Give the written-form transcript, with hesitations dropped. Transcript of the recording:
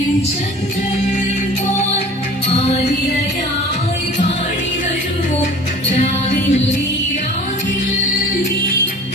ചന്ദ്രൻ പോൽ ആതിരയായി പാടി വരുമോ രാവിൽ നീ രാവിൽ നീ.